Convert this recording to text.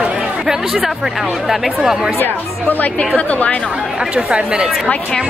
Apparently she's out for an hour. That makes a lot more sense. Yeah, but like they cut the line off after 5 minutes. My camera.